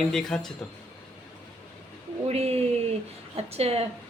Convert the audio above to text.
দিয়ে খাচ্ছে তো। ওরে আচ্ছা।